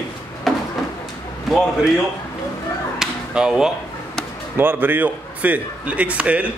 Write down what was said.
Noir brillant، ها هو noir brillant فيه ال XL.